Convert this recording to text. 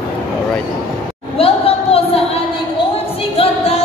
Alright. Welcome po sa ating OFC Got.